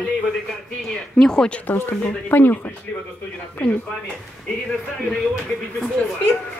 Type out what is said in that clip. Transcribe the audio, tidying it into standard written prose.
Не хочет он, чтобы... Понюхай. Понюхай. Ирина Савина и Ольга Битюкова.